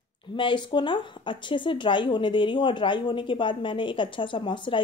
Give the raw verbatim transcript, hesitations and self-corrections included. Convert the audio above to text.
मैं इसको ना अच्छे से ड्राई होने दे रही हूँ और ड्राई होने के बाद मैंने एक अच्छा सा मॉइस्चराइजर।